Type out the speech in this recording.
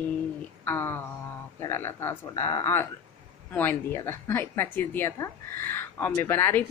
क्या डाला था, सोडा, मोइन दिया था, इतना चीज़ दिया था। और मैं बना रही थी।